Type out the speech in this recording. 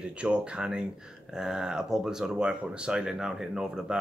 Joe Canning, a bubbles of the wire putting a sideline down, hitting over the bar.